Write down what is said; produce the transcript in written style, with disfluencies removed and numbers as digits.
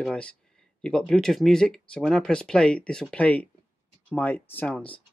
Device. You've got Bluetooth music, so when I press play, this will play my sounds.